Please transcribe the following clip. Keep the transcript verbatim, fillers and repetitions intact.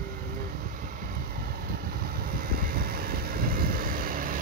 (no speech)